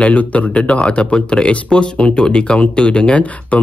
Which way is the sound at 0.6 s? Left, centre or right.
Left.